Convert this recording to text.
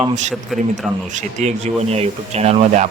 शेतकरी मित्रांनो, शेती एक जीवन या यूट्यूब चॅनलमध्ये.